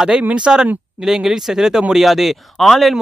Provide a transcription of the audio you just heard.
அதை மின்சார நிலையங்களில் செலுத்த முடியாது. ஆன்லைன்.